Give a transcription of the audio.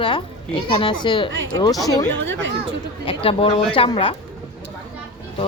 এখানে আছে রসুন, একটা বড় চামড়া। তো।